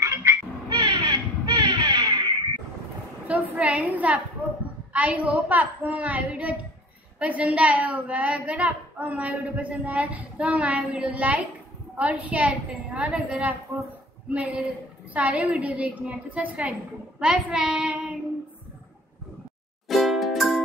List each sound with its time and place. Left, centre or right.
0.0 s cat: right
0.7 s crow: right
3.3 s a woman's voice: centre
19.9 s music: centre